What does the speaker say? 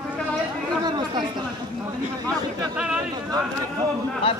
Hai.